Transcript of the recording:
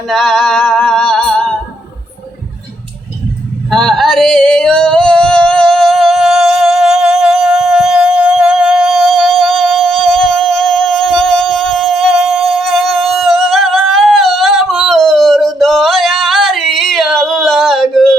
না। আরে ও মোর দয়ারি আল্লাহ গো।